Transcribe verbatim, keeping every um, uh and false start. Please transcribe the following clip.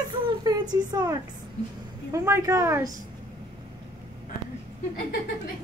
Little fancy socks. Oh my gosh.